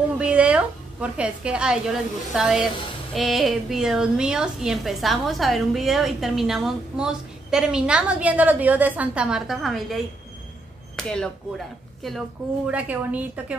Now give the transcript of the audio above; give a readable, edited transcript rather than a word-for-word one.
Un video, porque es que a ellos les gusta ver videos míos, y empezamos a ver un video y terminamos viendo los videos de Santa Marta, familia, y qué locura, qué locura, qué bonito, qué